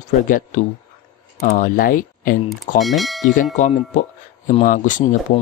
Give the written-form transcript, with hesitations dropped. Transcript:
Forget to like and comment. You can comment po yung mga gusto niyo pong.